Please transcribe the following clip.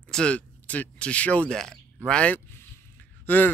to show that, right?